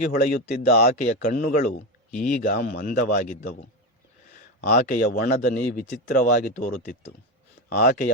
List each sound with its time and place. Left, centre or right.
0.0 s speech: left